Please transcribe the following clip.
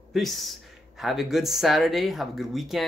Peace. Have a good Saturday. Have a good weekend.